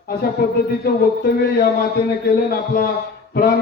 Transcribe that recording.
अशा पद्धतीचं वक्तव्य या मातेनं केलं आणि आपला प्राण.